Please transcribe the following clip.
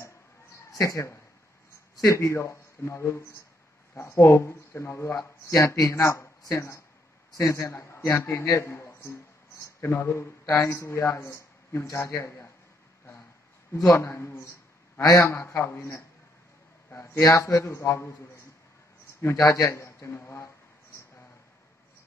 စစ်ခဲ့ပါတယ်။စစ်ပြီးတော့ကျွန်တော်တို့ဒါအပေါ်ကျွန်တော်တို့ကပြန်တင်တာပေါ့ဆင်လိုက်ဆင်ဆင်လိုက်ပြန်တင်ခဲ့ပြီးတော့အခုကျွန်တော်တို့တိုင်းအစိုးရရဲ့ညွှန်ကြားချက်အရဒါဦးဇော်နိုင်မှု505ခဝေးနဲ့ဒါတရားစွဲဆိုသွားဖို့ဆိုတော့ညွှန်ကြားချက်အရကျွန်တော်ကဒါ